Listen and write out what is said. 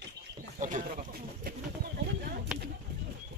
Okay.